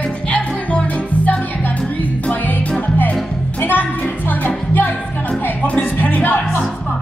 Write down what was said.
Every morning, some of you got reasons why you ain't gonna pay. And I'm here to tell you, you ain't gonna pay. But Miss Pennywise.